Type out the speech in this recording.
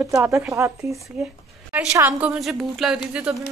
ज़्यादा ख़राब थी इसलिए। शाम को मुझे भूख लग रही थी तो अभी।